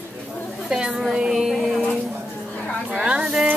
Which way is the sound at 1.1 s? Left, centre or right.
Centre.